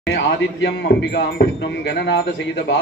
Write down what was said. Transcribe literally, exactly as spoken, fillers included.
ஆதித்யம் அம்பிகாம் விஷ்ணும் Gananatha சகித.